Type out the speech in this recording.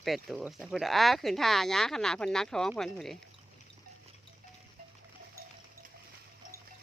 แปดตัว พุ้นน่ะ ขึ้นท่ายากขนาดเพิ่นหนักท้องเพิ่นพุ้นเด้